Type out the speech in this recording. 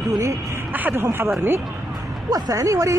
أحدهم حضرني والثاني وريث.